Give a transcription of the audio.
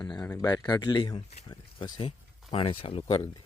અને આને બહાર કાઢી લઈ હું, પછી પાણી ચાલુ કરી દઈ.